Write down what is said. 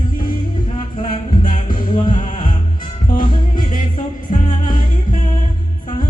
นี้ถ้าครั้งดังว่า ขอให้ได้สบสายตาสา